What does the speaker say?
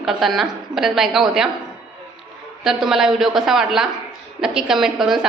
करताना बऱ्याच बायका होत्या. तर तुम्हाला व्हिडिओ कसा वाटला नक्की कमेंट करून सांगा.